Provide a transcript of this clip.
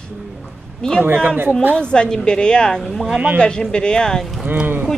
Niyo mpamvu muzanye imbere yanyu, muhamagaje imbere yanyu.